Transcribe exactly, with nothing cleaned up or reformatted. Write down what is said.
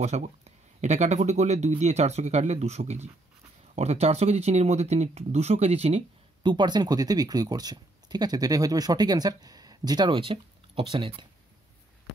বসাবো। এটা কাটাকুটি করলে দুই দিয়ে চারশোকে কাটলে দুশো কেজি, অর্থাৎ চারশো কেজি চিনির মধ্যে তিনি দুশো কেজি চিনি টু পার্সেন্ট ক্ষতিতে বিক্রয় করছে। ঠিক আছে, তো এটাই হয়ে যাবে সঠিক অ্যান্সার, যেটা রয়েছে অপশান এতে।